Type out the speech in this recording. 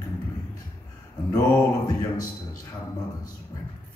Complete, and all of the youngsters had mothers wept.